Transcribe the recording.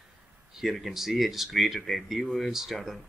Here you can see I just created a DOL starter.